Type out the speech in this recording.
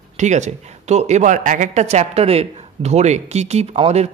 ঠিক আছে? তো এবার এক একটা চ্যাপ্টারের ধরে কি কি আমাদের।